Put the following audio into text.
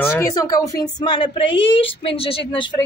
Não esqueçam que é um fim de semana para isto, pelo menos a gente nas